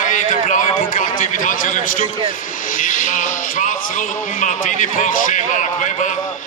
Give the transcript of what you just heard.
Der blaue Bugatti mit Hans-Joachim Stuck. Im schwarz-roten Martini Porsche Mark Webber.